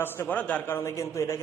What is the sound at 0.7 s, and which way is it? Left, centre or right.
Speech, left.